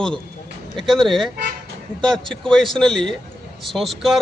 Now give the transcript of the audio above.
ಯಾಕಂದರೆ ಇಂಥ ಚಿಕ್ಕ ವಯಸ್ಸಿನಲ್ಲಿ ಸಂಸ್ಕಾರ.